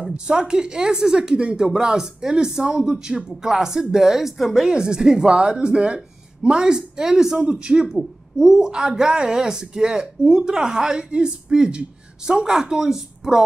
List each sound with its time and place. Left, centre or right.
0.1 s a woman's voice: centre